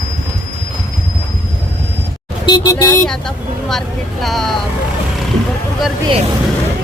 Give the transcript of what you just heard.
आलोय आम्ही आता फुल मार्केटला, भरपूर गर्दी आहे.